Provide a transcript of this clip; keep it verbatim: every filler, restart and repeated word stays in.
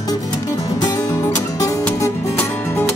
(no speech)